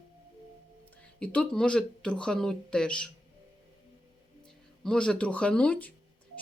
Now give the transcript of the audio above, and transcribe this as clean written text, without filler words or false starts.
І тут може трухануть теж. Може трухануть.